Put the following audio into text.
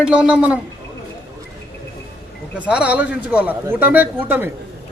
ఉన్నాం మనం. ఒకసారి ఆలోచించుకోవాలా, కూటమే కూటమి.